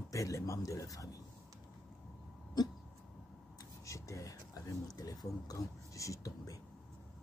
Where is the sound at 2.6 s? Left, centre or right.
Left.